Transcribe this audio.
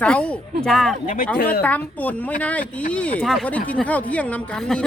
เช้า จ้า ยังไม่เจอ เอามาตำป่นไม่ได้ตี จ้า พอได้กินข้าวเที่ยงนำกันนี่